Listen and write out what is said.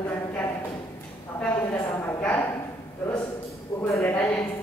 Perhatikan apa yang mau kita sampaikan, terus ukuran datanya.